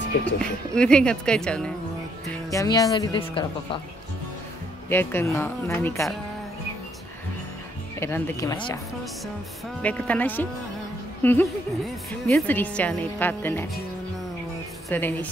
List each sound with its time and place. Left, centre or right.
0.0 s speech: left
0.7 s speech: centre
4.8 s a woman's voice: centre
8.0 s a woman's voice: centre
9.8 s speech: centre
14.9 s speech: centre